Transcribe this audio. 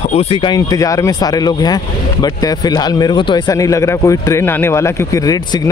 उसी का इंतज़ार में सारे लोग हैं। बट फ़िलहाल मेरे को तो ऐसा नहीं लग रहा कोई ट्रेन आने वाला, क्योंकि रेड सिग्नल।